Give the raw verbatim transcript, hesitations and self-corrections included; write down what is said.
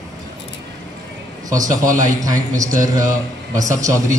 First of all, I thank Mister Uh, Basab Chaudhary.